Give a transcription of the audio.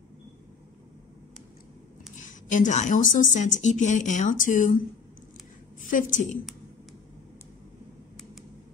And I also set EPAL to 50.